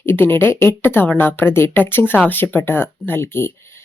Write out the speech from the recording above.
ഇതിനിടെ 8 തവണ പ്രതി ടച്ചിങ്സ് ആവശ്യപ്പെട്ട് നൽകി.